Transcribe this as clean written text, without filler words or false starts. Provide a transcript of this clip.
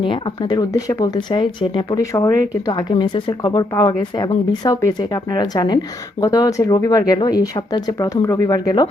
আপনাদের উদ্দেশ্যে বলতে চাই যে নেপোলি শহরের কিন্তু আগে মেসেজের খবর পাওয়া গেছে এবং ভিসাও পেয়েছে, এটা আপনারা জানেন। গত যে রবিবার গেল, এই সপ্তাহের যে প্রথম রবিবার গেল।